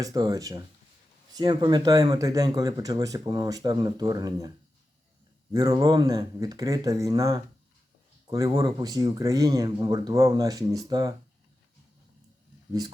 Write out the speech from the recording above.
Арестовича. Всі ми пам'ятаємо той день, коли почалося повномасштабне вторгнення. Віроломне, відкрита війна, коли ворог по всій Україні бомбардував наші міста, військові.